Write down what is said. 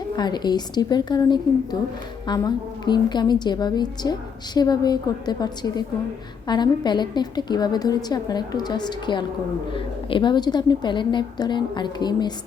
আর এই স্ট্রিপের কারণে কিন্তু আমার ক্রিমকে আমি যেভাবে ইচ্ছে সেভাবে করতে পারছি, দেখুন। আর আমি প্যালেট নাইফটা কীভাবে ধরেছি আপনারা একটু জাস্ট খেয়াল করুন। এভাবে যদি আপনি প্যালেট নাইফ ধরেন আর ক্রিম।